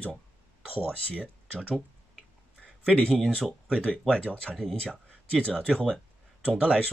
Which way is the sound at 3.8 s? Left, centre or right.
Left.